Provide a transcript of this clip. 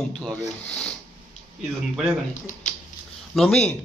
तो आगे इधर पड़ेगा नहीं। नोमी।